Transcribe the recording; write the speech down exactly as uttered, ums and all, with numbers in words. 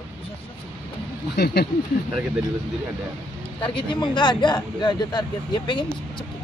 Target dari lu sendiri ada? Targetnya emang nggak ada, nggak ada target. Ya pengen cepet.